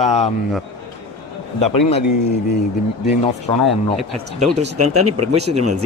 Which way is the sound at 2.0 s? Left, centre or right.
Left.